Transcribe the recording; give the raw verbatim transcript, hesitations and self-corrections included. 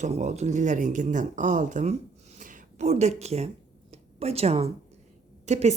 Gold'un lila renginden aldım. Buradaki bacağın tepesi.